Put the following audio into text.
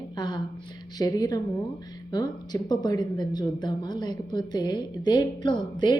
ఆ శరీరము చింపబడిందని చూద్దామా, లేకపోతే దేంట్లో?